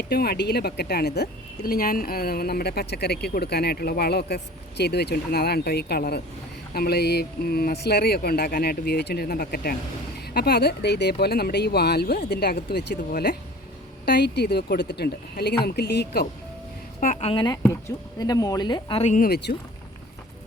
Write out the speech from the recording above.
ഏറ്റവും അടിയിലെ ബക്കറ്റാണിത്. ഇതിൽ ഞാൻ നമ്മുടെ പച്ചക്കറിക്ക് കൊടുക്കാനായിട്ടുള്ള വളമൊക്കെ ചെയ്ത് വെച്ചുകൊണ്ടിരുന്ന അതാണ് കേട്ടോ ഈ കളറ്. നമ്മൾ ഈ സ്ലറിയൊക്കെ ഉണ്ടാക്കാനായിട്ട് ഉപയോഗിച്ചുകൊണ്ടിരുന്ന ബക്കറ്റാണ്. അപ്പോൾ അത് ഇതേപോലെ നമ്മുടെ ഈ വാൽവ് ഇതിന്റെ അകത്ത് വെച്ച് ഇതുപോലെ ടൈറ്റ് ചെയ്ത് കൊടുത്തിട്ടുണ്ട്, അല്ലെങ്കിൽ നമുക്ക് ലീക്കാവും. അപ്പോൾ അങ്ങനെ വെച്ചു. ഇതിന്റെ മുകളിൽ ആ റിങ് വെച്ചു.